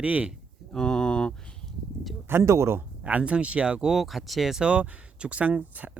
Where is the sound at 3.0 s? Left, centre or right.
Right.